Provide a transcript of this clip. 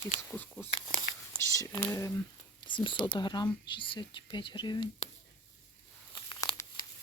Кускус 700 грам, 65 гривень.